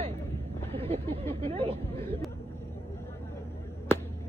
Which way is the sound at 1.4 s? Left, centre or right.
Right.